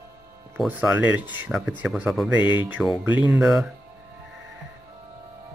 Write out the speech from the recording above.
Poți să alergi dacă ți-ai apăsat pe B, e aici o oglindă.